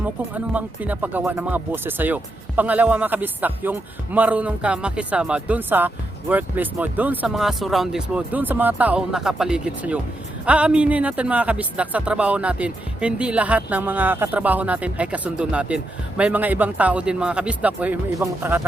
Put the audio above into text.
Mo kung ano mang pinapagawa ng mga boses sa'yo. Pangalawa, mga kabisdak, yung marunong ka makisama dun sa workplace mo, dun sa mga surroundings mo, dun sa mga tao nakapaligid sa'yo. Aaminin natin, mga kabisdak, sa trabaho natin, hindi lahat ng mga katrabaho natin ay kasundo natin. May mga ibang tao din, mga kabisdak, o ibang